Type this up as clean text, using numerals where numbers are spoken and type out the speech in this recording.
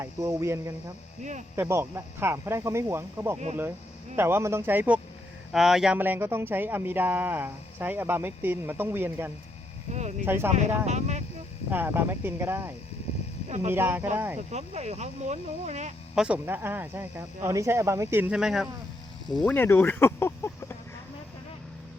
ายตัวเวียนกันครับ เนี่ย แต่บอกนะถามเขาได้เขาไม่หวงเขาบอกหมดเลย แต่ว่ามันต้องใช้พวกยาแมลงก็ต้องใช้อะมิดา ใช้อะบาเมกตินมันต้องเวียนกัน เออนี่ ใช้ซ้ำไม่ได้ บาแม็กเนอะ อะบาเมกตินก็ได้ อิมิดาก็ได้ ผสมกับไอ้ฮอร์โมนหนูเนี่ย ผสมได้ใช่ครับเอานี้ใช้อะบาเมกตินใช่ไหมครับโอ้โหเนี่ยดู บาแม็กนะ